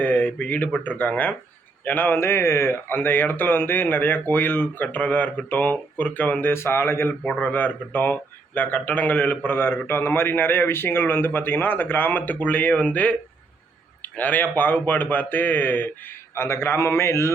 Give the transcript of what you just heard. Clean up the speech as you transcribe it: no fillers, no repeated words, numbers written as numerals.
இப்போ ஈடுபட்டிருக்காங்க. ஏன்னா வந்து அந்த இடத்துல வந்து நிறையா கோயில் கட்டுறதா இருக்கட்டும், குறுக்க வந்து சாலைகள் போடுறதா இருக்கட்டும், இல்லை கட்டடங்கள் எழுப்புறதா இருக்கட்டும், அந்த மாதிரி நிறைய விஷயங்கள் வந்து பார்த்திங்கன்னா அந்த கிராமத்துக்குள்ளேயே வந்து நிறையா பாகுபாடு பார்த்து அந்த கிராமமே.